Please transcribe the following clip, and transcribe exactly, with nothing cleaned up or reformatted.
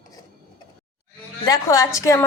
দেখো আজকে আমার।